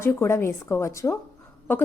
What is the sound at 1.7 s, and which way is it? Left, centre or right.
Speech, left.